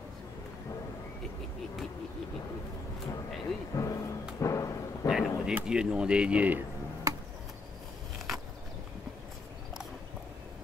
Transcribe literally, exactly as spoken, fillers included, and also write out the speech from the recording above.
Eh oui. Ah, nom des dieux, nom des dieux.